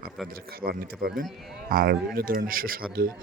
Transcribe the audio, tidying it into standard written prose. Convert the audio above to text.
আপনাদের খাবার নিতে পারবেন। আর বিভিন্ন ধরনের সুস্বাদু।